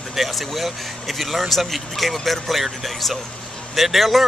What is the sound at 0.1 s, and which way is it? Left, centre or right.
Speech, centre.